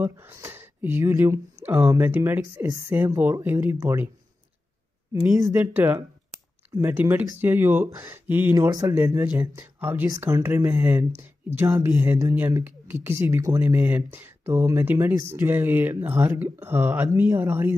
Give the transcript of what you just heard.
You live, mathematics is same for everybody. Means that mathematics जो है ये universal language है। आप जिस कंट्री में है, जहाँ भी है, दुनिया में किसी भी कोने में है, तो मैथमेटिक्स जो है ये हर आदमी और हर।